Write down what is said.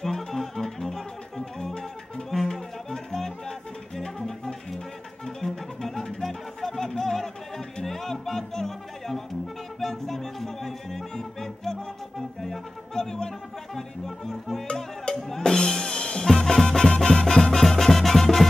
Toma, torito, toma, torito de la barranca, si quieres comer salitre, torito busca las tecas, zapatoro que allá viene, a toro que allá va. Mi pensamiento va y viene, mi pecho con gusto que allá. Yo vivo en un jacalito por fuera de la muralla.